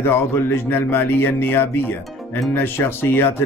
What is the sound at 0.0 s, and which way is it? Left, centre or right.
Speech, left.